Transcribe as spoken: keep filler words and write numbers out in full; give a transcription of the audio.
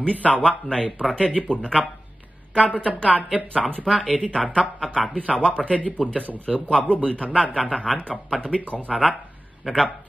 มิซาวะในประเทศญี่ปุ่นนะครับ การประจำการ เอฟ สามสิบห้า เอ ที่ฐานทัพอากาศมิซาวะประเทศญี่ปุ่นจะส่งเสริมความร่วมมือทางด้านการทหารกับพันธมิตรของสหรัฐนะครับ